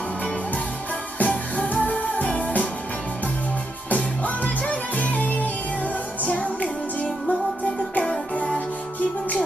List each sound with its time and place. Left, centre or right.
1.2 s music: left
3.9 s music: left